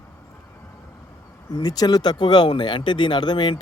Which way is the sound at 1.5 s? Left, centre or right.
Left.